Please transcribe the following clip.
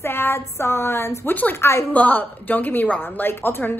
Sad songs, which like I love, don't get me wrong, like alternative